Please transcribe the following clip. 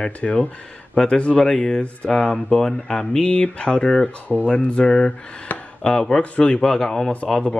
There too. But this is what I used. Bon Ami Powder Cleanser. Works really well. I got almost all the